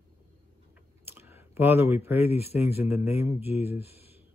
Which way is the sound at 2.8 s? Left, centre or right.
Centre.